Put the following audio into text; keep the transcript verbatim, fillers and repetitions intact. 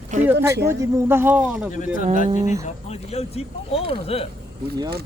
Thì thay đuôi chỉ mù nó ho là. Kuv.